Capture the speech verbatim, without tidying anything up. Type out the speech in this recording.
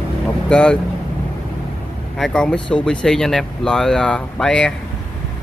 Động cơ hai con Mitsubishi nha anh em, L ba E.